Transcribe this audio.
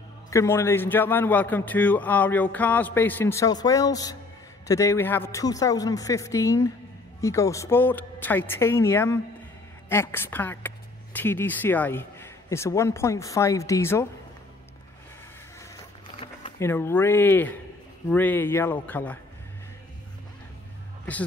Good morning, ladies and gentlemen. Welcome to REO Cars based in South Wales. Today we have a 2015 EcoSport Titanium X-Pack TDCi. It's a 1.5 diesel in a rare, rare yellow colour. This is